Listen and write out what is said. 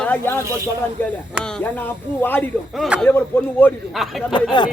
ஏன் போய் சொல்றான்னு கேளு. ஏன்னா பூ வாடிடும், அதே போல பொண்ணு ஓடிடும்.